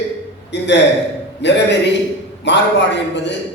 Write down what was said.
இந்த நிறவெறி மாறுபாடு என்பது.